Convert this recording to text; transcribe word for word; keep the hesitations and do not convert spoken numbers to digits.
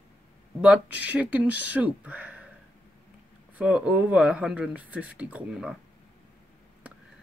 But chicken soup for over one hundred fifty kroner.